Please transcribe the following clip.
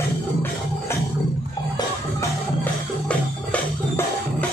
(no speech)